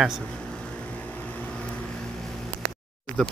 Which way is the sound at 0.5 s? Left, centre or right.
Centre.